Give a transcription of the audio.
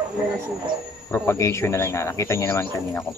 Propagation na lang na. Nakita niyo naman kanina kung